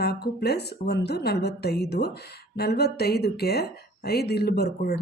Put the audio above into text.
4 plus 1 45. 45ಕ್ಕೆ 5 ಇಲ್ಲಿ ಬರ್ಕೊಳ್ಳೋಣ.